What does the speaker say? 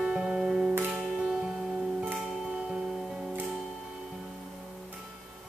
(no speech)